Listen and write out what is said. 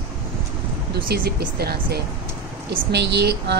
दूसरी ज़िप इस तरह से। इसमें ये।